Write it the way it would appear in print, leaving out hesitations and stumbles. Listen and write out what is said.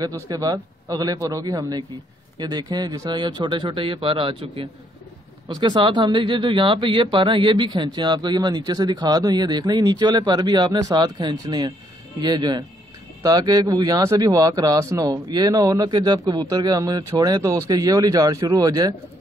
तो उसके बाद अगले परों की हमने की। ये देखें जिस तरह ये छोटे छोटे ये पर आ चुके हैं। उसके साथ हमने ये जो यहाँ पे ये पर हैं ये भी खींचे हैं। आपको ये मैं नीचे से दिखा दूँ, ये देख लें, ये नीचे वाले पर भी आपने साथ खींचने हैं ये जो हैं, ताकि यहाँ से भी हवा क्रॉस ना हो। ये ना हो ना कि जब कबूतर के हम छोड़ें तो उसके ये वाली झाड़ शुरू हो जाए।